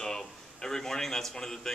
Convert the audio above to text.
So every morning, that's one of the things.